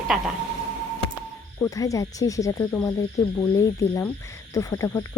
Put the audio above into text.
Tata. কোথায় যাচ্ছি সেটা তো তোমাদেরকে বলেই দিলাম। তো ফটাফট।